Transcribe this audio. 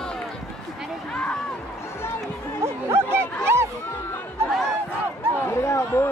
Get it out, boy.